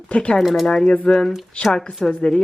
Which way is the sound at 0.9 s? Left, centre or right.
Left.